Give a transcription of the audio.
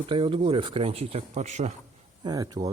Tutaj od góry wkręcić, tak patrzę. Tu.